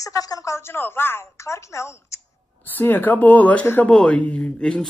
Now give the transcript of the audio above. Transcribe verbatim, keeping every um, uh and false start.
Você tá ficando com ela de novo? Ah, claro que não. Sim, acabou, lógico que acabou. E a gente